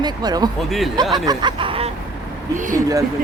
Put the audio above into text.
Yemek var ama. O değil ya hani. Gittin geldin.